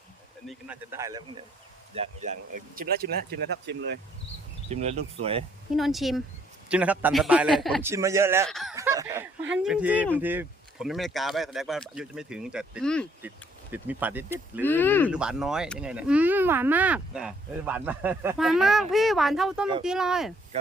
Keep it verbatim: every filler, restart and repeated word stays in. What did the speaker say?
อันนี้ก็น่าจะได้แล้วมั้งเนี่ยอย่างอย่างเออชิมแล้วชิมแล้วชิมแล้วครับชิมเลย ชิมเลยลูกสวย พี่นนท์ชิม ชิมนะครับตามสบายเลย ผมชิมมาเยอะแล้ว หวานบางที จริง บางทีผมยังไม่ได้กาไว้แสดงว่าอายุจะไม่ถึงจะติด ๆอืม ติดติดมีฝาดนิดๆหรือหรือหรือหวานน้อยยังไงเนี่ย อืมหวานมาก น่ะเออหวานมาก หวานมากพี่หวานเท่าต้นเมื่อกี้เลย